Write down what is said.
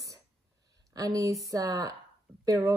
And it's Verona.